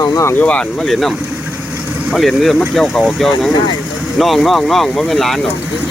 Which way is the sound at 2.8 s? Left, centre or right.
Left.